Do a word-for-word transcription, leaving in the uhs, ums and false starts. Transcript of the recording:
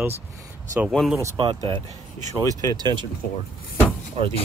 So one little spot that you should always pay attention for are these.